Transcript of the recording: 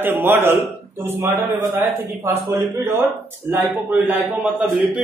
थे मॉडल, तो उस मॉडल में बताए थे कि फास्फोलिपिड और लाइपोप्रोटीन, लाइपो मतलब लिपिड।